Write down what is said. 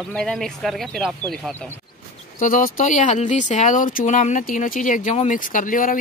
अब मैं इन्हें मिक्स करके फिर आपको दिखाता हूँ। तो दोस्तों ये हल्दी, शहद और चूना हमने तीनों चीज़ एक जगह मिक्स कर ली और अब।